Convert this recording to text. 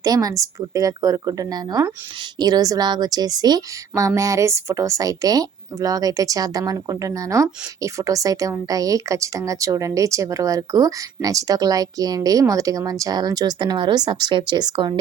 మనస్ఫూర్తిగా కోరుకుంటున్నాను. ఈరోజు వ్లాగ్ వచ్చేసి మా మ్యారేజ్ ఫొటోస్ అయితే వ్లాగ్ అయితే చేద్దాం అనుకుంటున్నాను. ఈ ఫొటోస్ అయితే ఉంటాయి, ఖచ్చితంగా చూడండి చివరి వరకు. నచ్చితే ఒక లైక్ చేయండి. మొదటిగా మన ఛానల్ చూస్తున్న వారు సబ్స్క్రైబ్ చేసుకోండి.